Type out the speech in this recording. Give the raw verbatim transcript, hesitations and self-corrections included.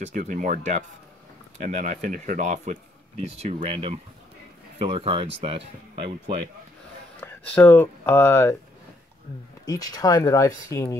Just gives me more depth. And then I finish it off with these two random filler cards that I would play. So, uh, each time that I've seen